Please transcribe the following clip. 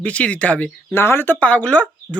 বিছিয়ে দিতে হবে, না হলে তো পাগুলো।